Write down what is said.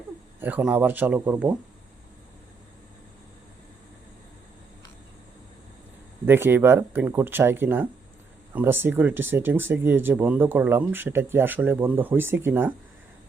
এখন আবার চালু করব। দেখি এবার পিনকোড চাই কিনা। আমরা সিকিউরিটি সেটিংসে গিয়ে যে বন্ধ করলাম সেটা কি আসলে বন্ধ হয়েছে কিনা।